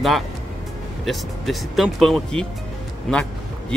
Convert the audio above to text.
Desse tampão aqui na